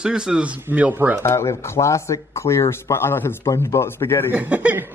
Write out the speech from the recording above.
Seuss's meal prep. We have classic clear, I thought it said SpongeBob spaghetti.